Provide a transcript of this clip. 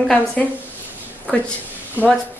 काम से कुछ बहुत।